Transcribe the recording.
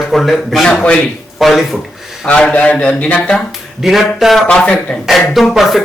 করলে। মানে oily. Oily food. আর ডিনারটা? ডিনারটা পারফেক্ট টাইম। একদম পারফেক্ট।